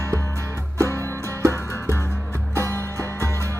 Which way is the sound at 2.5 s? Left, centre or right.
Right.